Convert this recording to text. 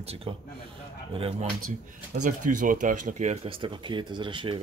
Mancika, öreg manci. Ezek tűzoltásnak érkeztek a 2000-es évek.